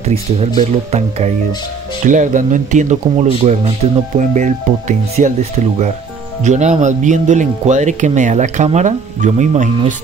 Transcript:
Tristeza al verlo tan caído. Yo la verdad no entiendo cómo los gobernantes no pueden ver el potencial de este lugar. Yo nada más viendo el encuadre que me da la cámara, yo me imagino.